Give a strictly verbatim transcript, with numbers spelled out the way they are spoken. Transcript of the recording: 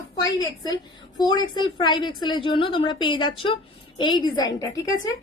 Five XL, four XL, five XL এর জন্য তোমরা পেয়ে যাচ্ছ এই ডিজাইনটা, ঠিক আছে?